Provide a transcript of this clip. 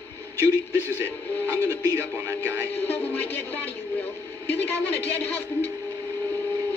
Judy, this is it. I'm going to beat up on that guy. Over my dead body, you will. You think I want a dead husband?